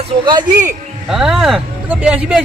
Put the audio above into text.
સોગાજી. હા. તો બેસી બેસી.